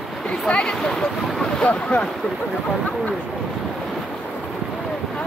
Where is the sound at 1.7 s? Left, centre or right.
Left.